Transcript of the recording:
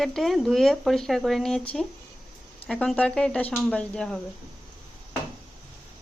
কেটে ধুয়ে পরিষ্কার করে নিয়েছি। এখন তরকারিটা সম্বাস দেওয়া হবে।